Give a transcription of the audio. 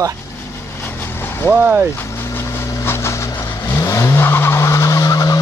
Why?